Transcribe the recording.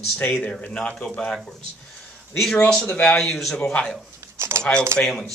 Stay there and not go backwards. These are also the values of Ohio families.